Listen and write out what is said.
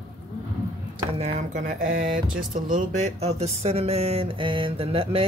And now I'm going to add just a little bit of the cinnamon and the nutmeg.